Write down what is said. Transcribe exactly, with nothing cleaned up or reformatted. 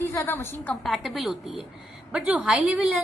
ही ज़्यादा machine compatible होती है। बट जो हाई लेवल।